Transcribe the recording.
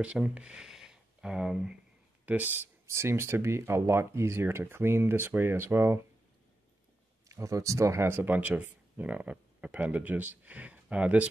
This seems to be a lot easier to clean this way as well, although it still has a bunch of, you know, appendages. This